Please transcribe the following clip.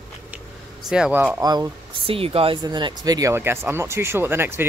So yeah, well, I'll see you guys in the next video, I guess. I'm not too sure what the next video